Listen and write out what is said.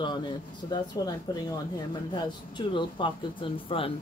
On it. So that's what I'm putting on him, and it has two little pockets in front.